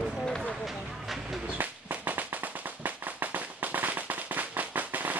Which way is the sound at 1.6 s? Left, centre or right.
Right.